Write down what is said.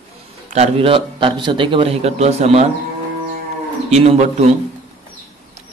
তাৰপিছত একেবাৰে শেষতটো আছে আমাৰ ই নম্বৰটো।